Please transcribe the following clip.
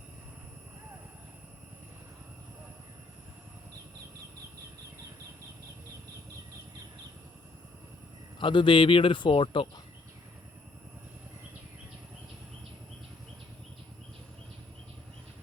അത് ദേവിയുടെ ഒരു ഫോട്ടോ.